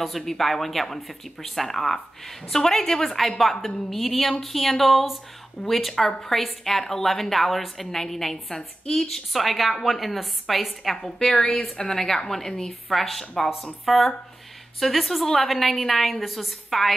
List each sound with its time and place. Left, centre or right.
0.2 s a woman's voice: centre
11.0 s a woman's voice: left
11.3 s a woman's voice: left
11.9 s speech: centre
12.9 s a woman's voice: centre